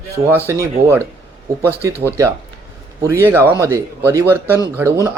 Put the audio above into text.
सुहासिनी भोवड उपस्थित होत्या. पुर्ये गावामध्ये परिवर्तन घडवून.